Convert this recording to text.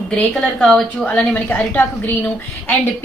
Grey colour కావచ్చు, అలానే మనకి అరిటాకు గ్రీన్ అండ్.